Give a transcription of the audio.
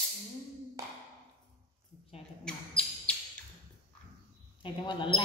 ចែកទឹកមាត់ចែកទឹកមាត់ល។